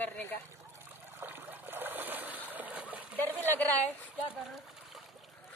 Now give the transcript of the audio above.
करने का डर भी लग रहा है, क्या करूं।